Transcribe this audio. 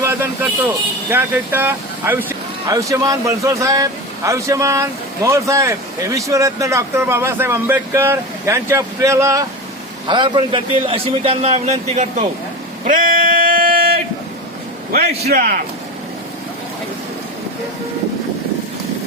अभिवादन करतो. त्याकरिता आयुष्यमान बनसोड साहेब, आयुष्यमान मोहोळ साहेब हे विश्वरत्न डॉक्टर बाबासाहेब आंबेडकर यांच्या पुतळ्याला हारार्पण करतील अशी मी त्यांना विनंती करतो. परेड विश्राम.